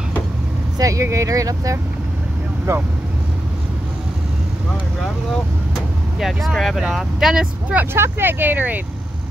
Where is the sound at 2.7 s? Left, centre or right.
Right.